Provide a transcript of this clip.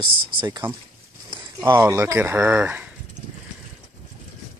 Say come. Oh, look at her.